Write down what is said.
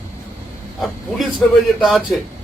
আর police নেবে যেটা আছে।